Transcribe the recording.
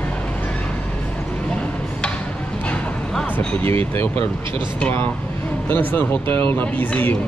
Tak se podívejte, je opravdu čerstvá. Tenhle ten hotel nabízí